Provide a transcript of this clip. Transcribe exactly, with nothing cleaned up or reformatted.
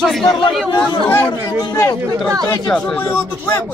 Що ми його тут.